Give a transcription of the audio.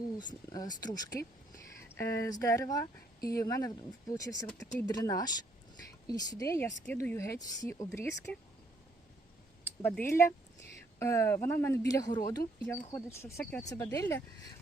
Стружки з дерева, і в мене получився от такий дренаж. І сюди я скидую геть всі обрізки, бадилля. Вона в мене біля городу. І я виходить, що всяке оце бадилля.